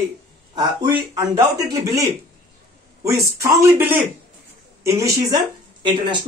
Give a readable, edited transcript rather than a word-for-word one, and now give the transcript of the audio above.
We undoubtedly believe, we strongly believe English is an international.